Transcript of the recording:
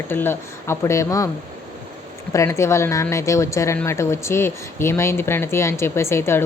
అప్పుడేమో ప్రణతి వాళ్ళ నాన్న అయితే వచ్చారనమాట. వచ్చి ఏమైంది ప్రణతి అని చెప్పేసి అయితే.